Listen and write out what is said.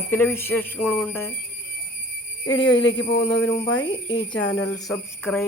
വിശേഷങ്ങളുമുണ്ട്. വീഡിയോയിലേക്ക് പോകുന്നതിന് മുമ്പായി ഈ ചാനൽ സബ്സ്ക്രൈബ്.